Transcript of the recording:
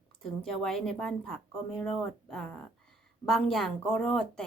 ถึงจะไว้ในบ้านผักก็ไม่รอด บางอย่างก็รอดแต่